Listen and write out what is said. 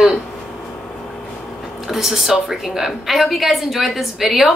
This is so freaking good. I hope you guys enjoyed this video.